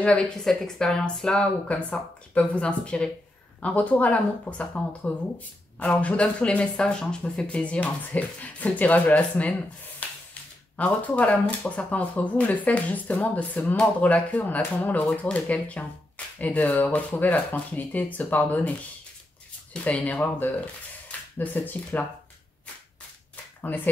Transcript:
Déjà vécu cette expérience-là ou comme ça, qui peuvent vous inspirer. Un retour à l'amour pour certains d'entre vous. Alors, je vous donne tous les messages, hein, je me fais plaisir, hein, c'est le tirage de la semaine. Un retour à l'amour pour certains d'entre vous, le fait justement de se mordre la queue en attendant le retour de quelqu'un et de retrouver la tranquillité et de se pardonner suite à une erreur de ce type-là. On essaie.